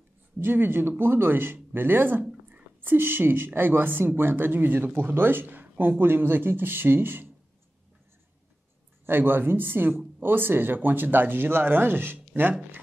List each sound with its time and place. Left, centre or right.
0.4 s speech: right
9.0 s speech: right